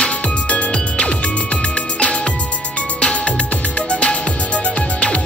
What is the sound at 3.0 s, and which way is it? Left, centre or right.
Music, left.